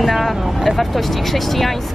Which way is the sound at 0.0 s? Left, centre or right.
Centre.